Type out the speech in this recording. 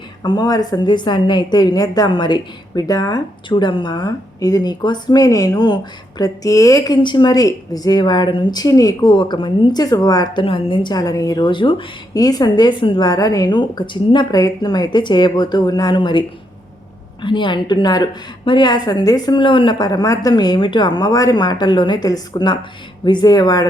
అమ్మవారి సందేశాన్ని అయితే వినేద్దాం. మరి బిడ్డ చూడమ్మా, ఇది నీకోసమే నేను ప్రత్యేకించి మరి విజయవాడ నుంచి నీకు ఒక మంచి శుభవార్తను అందించాలని ఈరోజు ఈ సందేశం ద్వారా నేను ఒక చిన్న ప్రయత్నం అయితే చేయబోతూ ఉన్నాను మరి అని అంటున్నారు. మరి ఆ సందేశంలో ఉన్న పరమార్థం ఏమిటో అమ్మవారి మాటల్లోనే తెలుసుకుందాం. విజయవాడ.